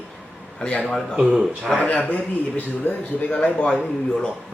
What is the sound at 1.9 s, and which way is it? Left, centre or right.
Speech, left.